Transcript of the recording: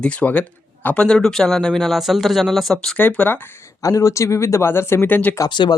हार्दिक स्वागत. आपण जर यूट्यूब चॅनल नवीन आला असाल तर चॅनलला सबस्क्राईब करा आणि रोजची विविध बाजार समित्यांचे कापसे.